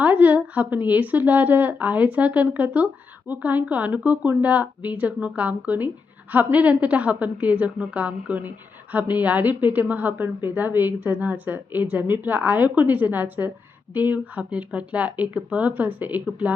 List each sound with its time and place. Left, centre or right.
0.0 s a woman's voice: centre